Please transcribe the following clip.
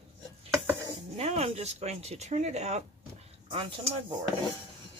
And now I'm just going to turn it out onto my board.